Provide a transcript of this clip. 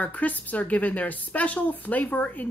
Our crisps are given their special flavor.